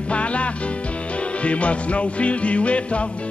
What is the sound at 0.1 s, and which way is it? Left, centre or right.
Music, left.